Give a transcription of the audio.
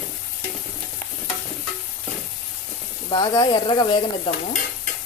బాగా ఎర్రగా వేగనిద్దాము.